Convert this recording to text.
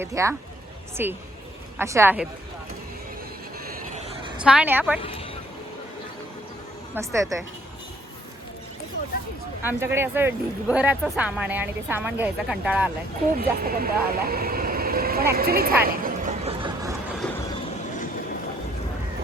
ह्या सी अशा आहेत. छान आहे पण मस्त येतोय. आमच्याकडे असं ढिगभराचं सामान आहे आणि ते सामान घ्यायचा कंटाळा आलाय, खूप जास्त कंटाळा आलाय, पण ॲक्च्युली छान आहे.